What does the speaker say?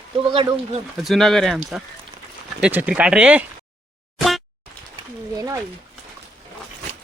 तो बघा डोंगर. जुना घर आहे आमचा. ते छत्री काढ रे. घे ना बाई.